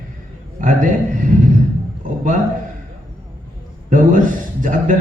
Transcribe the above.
ಅದೇ ಒಬ್ಬ ಲವರ್ಸ್ ಜಾಗದಲ್ಲಿ.